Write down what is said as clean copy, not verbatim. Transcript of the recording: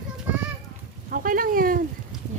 Okay lang yan.